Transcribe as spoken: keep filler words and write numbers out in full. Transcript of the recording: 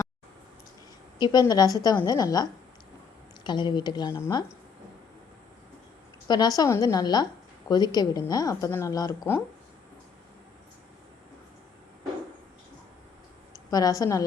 இப்போ இந்த ரசத்தை வந்து நல்லா கிளறி விட்டுக்கலாம் நம்ம. இப்போ ரசம் வந்து நல்லா கொதிக்க விடுங்க, அப்போ தான் நல்லாயிருக்கும். இப்போ ரசம் நல்லா.